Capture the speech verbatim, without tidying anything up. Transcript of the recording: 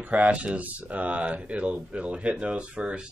Crashes, uh, it'll it'll hit nose first.